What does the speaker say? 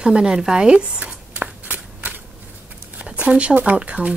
Come and advice. Potential outcome.